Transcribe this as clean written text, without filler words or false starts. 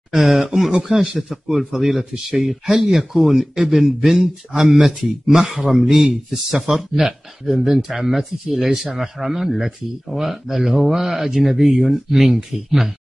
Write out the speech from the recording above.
أم عكاشة تقول: فضيلة الشيخ، هل يكون ابن بنت عمتي محرم لي في السفر؟ لا، ابن بنت عمتك ليس محرما لك، بل هو أجنبي منك. نعم.